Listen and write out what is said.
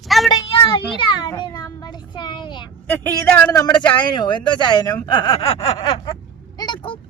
അവിടെ ഇതാണ് നമ്മുടെ ചായ. ഇതാണ് നമ്മുടെ ചായനോ? എന്തോ ചായനും. ഇവിടെ.